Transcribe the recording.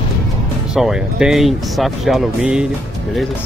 Pessoal, olha, tem sacos de alumínio, beleza?